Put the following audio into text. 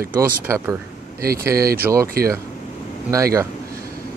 The ghost pepper, aka Jolokia Naga.